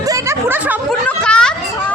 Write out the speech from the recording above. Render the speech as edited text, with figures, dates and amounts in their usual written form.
এটা পুরো সম্পূর্ণ কাজ।